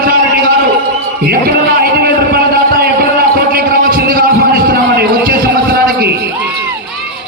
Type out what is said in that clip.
రెడ్డి గారు ఎక్కడున్నా 5,000 రూపాయల దాత ఎక్కడున్నా కోట్లకి రావాల్సిందిగా ఆహ్వానిస్తున్నామని వచ్చే సంవత్సరానికి.